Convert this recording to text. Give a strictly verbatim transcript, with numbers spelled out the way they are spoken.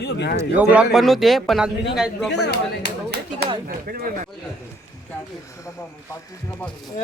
यो blog बनवते, पण आज मी काय ब्लॉग बनवते.